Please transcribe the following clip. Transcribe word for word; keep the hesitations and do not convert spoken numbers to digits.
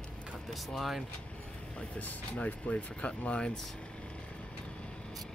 Cut this line. I like this knife blade for cutting lines.